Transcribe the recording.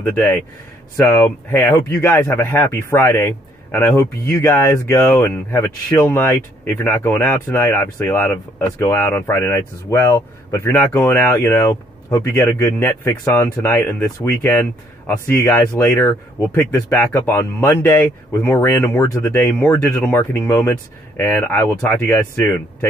The day. So, hey, I hope you guys have a happy Friday, and I hope you guys go and have a chill night if you're not going out tonight. Obviously, a lot of us go out on Friday nights as well, but if you're not going out, you know, hope you get a good Netflix on tonight and this weekend. I'll see you guys later. We'll pick this back up on Monday with more random words of the day, more digital marketing moments, and I will talk to you guys soon. Take